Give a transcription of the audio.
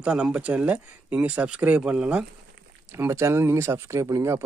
தான் நம்ம சேனலை நீங்கள் சப்ஸ்கிரைப் பண்ணலன்னா நம்ம சேனலை நீங்கள் சப்ஸ்கிரைப் பண்ணிங்க. அப்போ.